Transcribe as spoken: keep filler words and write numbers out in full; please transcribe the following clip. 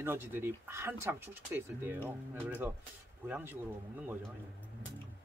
에너지들이 한창 축적돼 있을 때예요. 음. 그래서 보양식으로 먹는 거죠. 음.